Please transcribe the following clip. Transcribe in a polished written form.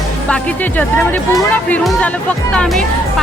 बाकीचे जत्रेमध्ये पूर्ण फिरून झालं, फक्त आम्ही.